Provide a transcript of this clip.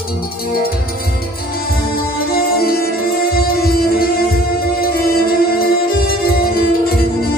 (no speech)